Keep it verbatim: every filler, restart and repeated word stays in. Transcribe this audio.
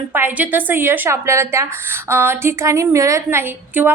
पाहिजे तसं यश आपल्याला त्या ठिकाणी मिळत नाही किंवा.